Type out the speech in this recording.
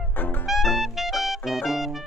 (no speech)